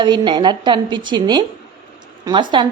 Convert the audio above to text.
విన్నట్టు అనిపించింది, మస్తు.